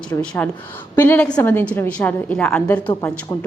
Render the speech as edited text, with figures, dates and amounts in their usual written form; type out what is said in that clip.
విషయాలు, పిల్లలకు సంబంధించిన విషయాలు ఇలా అందరితో పంచుకుంటూ.